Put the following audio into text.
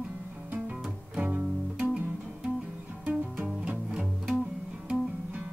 (no speech)